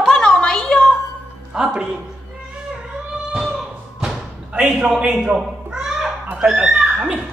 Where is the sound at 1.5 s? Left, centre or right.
Centre.